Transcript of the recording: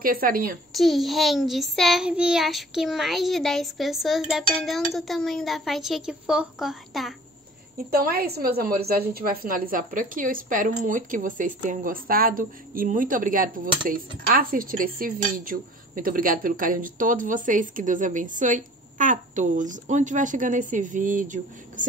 Que, Sarinha? Que rende, serve acho que mais de 10 pessoas, dependendo do tamanho da fatia que for cortar. Então é isso, meus amores, a gente vai finalizar por aqui. Eu espero muito que vocês tenham gostado e muito obrigado por vocês assistirem esse vídeo. Muito obrigado pelo carinho de todos vocês, que Deus abençoe a todos. Onde vai chegando esse vídeo, que